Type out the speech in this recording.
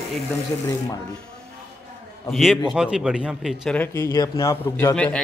एकदम से ब्रेक मार दी। अब ये बहुत ही बढ़िया फीचर है कि ये अपने आप रुक जाता है।